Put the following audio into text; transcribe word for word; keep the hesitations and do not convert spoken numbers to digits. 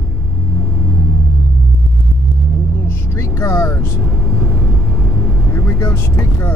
Little streetcars. Here we go, streetcars.